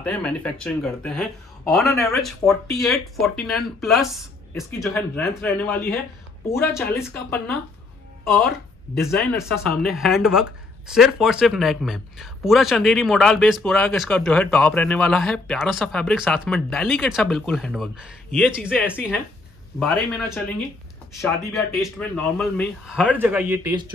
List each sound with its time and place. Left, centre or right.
0.0 s speech: centre
7.0 s speech: centre